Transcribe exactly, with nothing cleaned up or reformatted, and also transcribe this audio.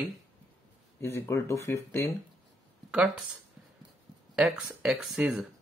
Is equal to fifteen cuts x axis.